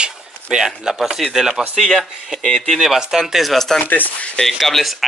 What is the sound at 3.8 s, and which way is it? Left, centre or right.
Speech, left.